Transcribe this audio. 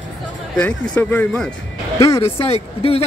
Thank you so very much. Dude, it's like